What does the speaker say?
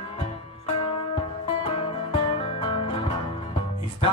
He's